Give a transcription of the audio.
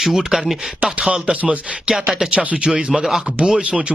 Shoot کرنہِ تتھ حالتس منٛز کیٛاہ تتٮ۪تھ چھا سُہ جٲیز؟ مگر اکھ بوے سونٛچِو۔